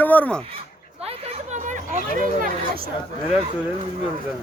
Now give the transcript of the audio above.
Var mı? Like atıp abone olun arkadaşlar. Neler söyleyelim bilmiyoruz yani.